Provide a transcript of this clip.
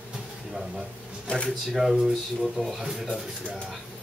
今全く違う仕事を始めたんですが。